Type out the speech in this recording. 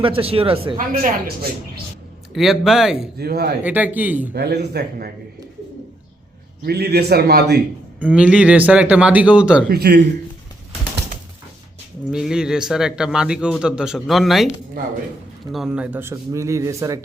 বাচ্চা শিওর আছে? 100 100 ভাই। রিয়াদ ভাই। জি ভাই। এটা কি? ব্যালেন্স দেখেন আগে, মিলি রেসার মাদি। মিলি রেসার একটা মাদি কবুতর। মিলি রেসার একটা মাদি কবুতর দর্শক, নন নাই? না ভাই। নন নাই দর্শক, মিলি রেসার একটা।